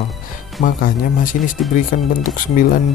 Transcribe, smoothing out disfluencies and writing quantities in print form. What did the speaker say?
Makanya masinis diberikan bentuk 9